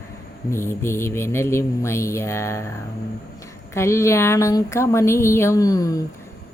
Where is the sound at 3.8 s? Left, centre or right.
Centre.